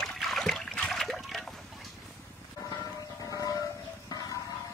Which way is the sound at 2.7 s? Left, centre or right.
Left.